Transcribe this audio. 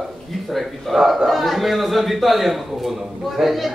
Віктора як Віталія. Да. Може, ми його назвемо Віталія Макогона.